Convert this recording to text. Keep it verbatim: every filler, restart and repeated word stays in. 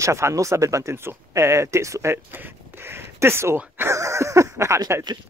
على النص قبل ما تنسوا آه تقسوا آه تسقوا. على.